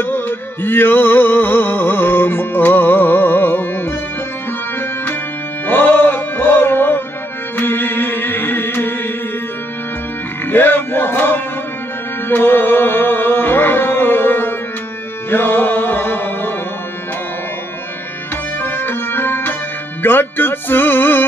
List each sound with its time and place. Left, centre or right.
0.0 s music: left
5.7 s music: left
10.5 s a sound: left
12.3 s music: left
18.6 s music: left